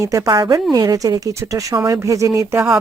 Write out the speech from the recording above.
নিতে পারবেন। নেড়ে চেড়ে কিছুটা সময় ভেজে নিতে হবে।